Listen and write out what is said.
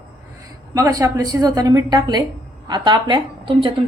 मग असे आपले शिजवताना मीठ टाकले. आता आपल्या तुमच्या.